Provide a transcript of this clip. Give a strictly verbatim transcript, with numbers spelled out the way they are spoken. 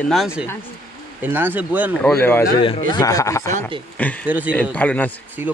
El nance. El nance es bueno. Role va a decir. Es cicatrizante. Pero si lo, el palo nance. Si lo